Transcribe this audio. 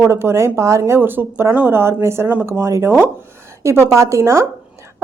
போட போகிறேன். பாருங்கள், ஒரு சூப்பரான ஒரு ஆர்கனைசராக நமக்கு மாறிடும். இப்போ பார்த்தீங்கன்னா